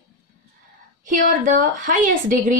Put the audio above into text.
Here the highest degree